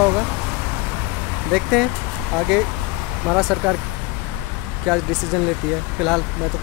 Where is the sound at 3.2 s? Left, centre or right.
Centre.